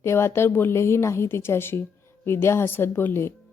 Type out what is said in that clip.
तेव्हा तर बोललेही नाही तिच्याशी. विद्या हसत बोलली.